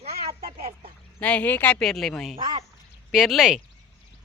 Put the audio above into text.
नाही, आता पेरता. नाही, हे काय पेरलंय मग हे? भात. पेरलंय.